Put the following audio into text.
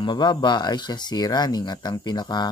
Mababa ay siya si running at ang pinaka